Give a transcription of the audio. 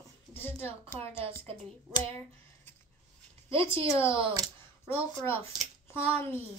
This is the card that's gonna be rare. Litio, Rockruff, Palmy.